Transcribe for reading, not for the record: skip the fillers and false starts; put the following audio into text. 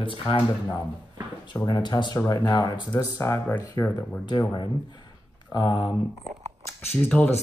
It's kind of numb. So we're gonna test her right now, and it's this side right here that we're doing. She told us